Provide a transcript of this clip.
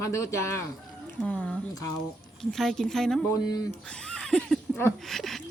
มาเด้อจ้า อืม กินข้าว กินไข่กินไข่น้ำ บน